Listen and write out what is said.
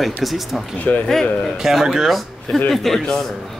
Because he's talking. Should I hit a camera girl? Should I hit a Norton or?